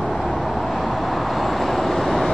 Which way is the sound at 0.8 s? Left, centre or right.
Centre.